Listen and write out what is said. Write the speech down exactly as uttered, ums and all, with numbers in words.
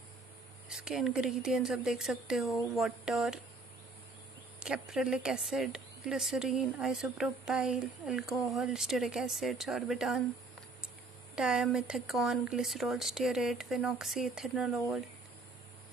इसके इंग्रेडिएंट्स आप देख सकते हो, water, caprylic acid, glycerine, isopropyl alcohol, stearic acid, sorbitan, dimethicone, glycerol stearate, phenoxyethanol.